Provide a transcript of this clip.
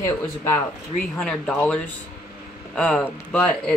It was about $300, but